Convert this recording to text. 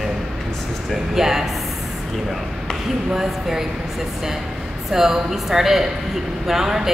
Consistent. Yes. You know. He was very persistent. So we went on our date.